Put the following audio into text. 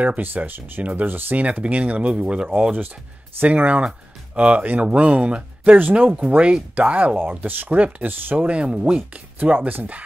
Therapy sessions. You know, there's a scene at the beginning of the movie where they're all just sitting around in a room. There's no great dialogue. The script is so damn weak throughout this entire